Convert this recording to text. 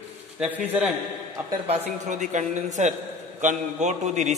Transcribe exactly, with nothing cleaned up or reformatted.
Refrigerant after passing through the condenser can go to the.